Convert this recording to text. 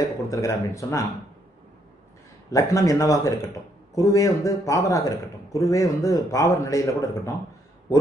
கொடுத்துருக்கிறேன் அப்படின்னு சொன்னா, லக்னம் என்னவாக இருக்கட்டும், குருவே வந்து பாவராக இருக்கட்டும், குருவே வந்து பாவர் நிலையில கூட இருக்கட்டும்,